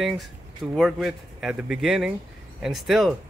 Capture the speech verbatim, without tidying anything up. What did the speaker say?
Things to work with at the beginning, and still.